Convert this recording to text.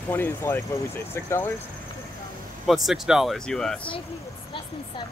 20 is like, what did we say, $6? About $6 US. Slightly, it's less than 7.